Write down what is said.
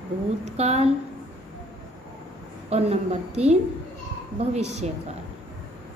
भूतकाल और नंबर 3 भविष्यकाल।